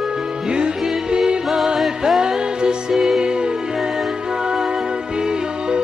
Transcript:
You can be my fantasy and I'll be your